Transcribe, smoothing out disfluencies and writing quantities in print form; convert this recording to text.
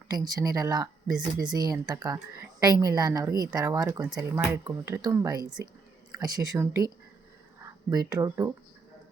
Tension ಇರಲ್ಲ. Busy busy ಅಂತಕ time ಇಲ್ಲ ಅನ್ನೋರಿಗೆ ಈ ಥರ ವಾರಕ್ಕೊಂದ್ಸರಿ ಮಾಡಿಟ್ಕೊಂಬಿಟ್ರೆ ತುಂಬ ಈಸಿ. ಹಸಿ ಶುಂಠಿ, ಬೀಟ್ರೋಟು.